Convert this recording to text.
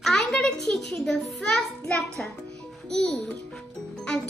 I'm going to teach you the first letter, E, and